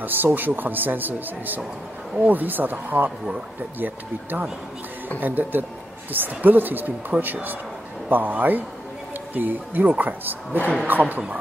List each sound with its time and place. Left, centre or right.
0.0 s speech: right